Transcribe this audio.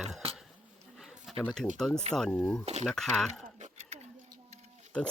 เรามาถึงต้นสนนะคะ ต้น